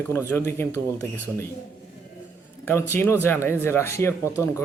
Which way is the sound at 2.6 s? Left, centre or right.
Centre.